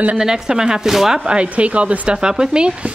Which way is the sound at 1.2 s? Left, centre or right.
Right.